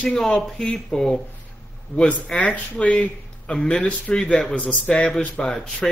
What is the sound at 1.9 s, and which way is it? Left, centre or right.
A man's voice, left.